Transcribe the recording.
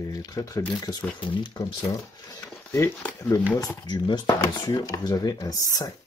Très très bien que ça soit fourni comme ça. Et le must du must, bien sûr, vous avez un sac.